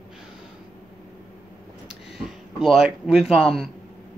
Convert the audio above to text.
Like with